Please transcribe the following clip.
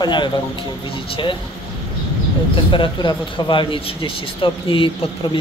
Wspaniałe warunki, jak widzicie. Temperatura w odchowalni 30 stopni, pod